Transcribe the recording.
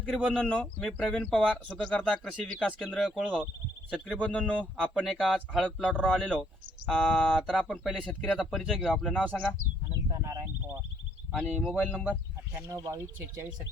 शेतकरी बंधूंनो, मी प्रवीण पवार, सुखकर्ता कृषी विकास केंद्र, कोळगाव. शेतकरी बंधूंनो, आपण एका आज हळद प्लॉटवर आलेलो. तर आपण पहिले शेतकऱ्याचा परिचय घेऊ. आपलं नाव सांगा. अनंत नारायण पवार. आणि मोबाईल नंबर? 982246.